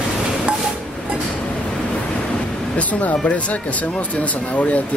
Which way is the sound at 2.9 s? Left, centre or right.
Left.